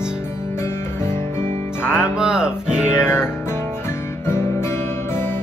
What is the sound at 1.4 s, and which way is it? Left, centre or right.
Music, left.